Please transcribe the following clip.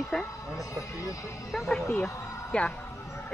Dice? Un castillo, sí. Sí, un castillo. Ya.